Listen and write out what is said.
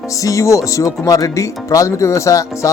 CEO Shivakumar Reddy, ప్రాథమిక వ్యవసాయ